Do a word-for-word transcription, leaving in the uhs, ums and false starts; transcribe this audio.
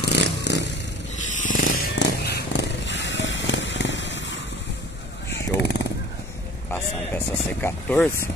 Show. Passando pra essa C quatorze.